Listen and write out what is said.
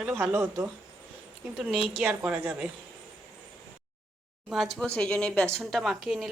ভালো হতো, কিন্তু নেই, কি আর করা যাবে। ভাজবো সেই জন্য বেসনটা মাখিয়ে নিলাম।